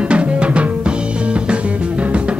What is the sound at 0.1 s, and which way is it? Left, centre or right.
Music, right.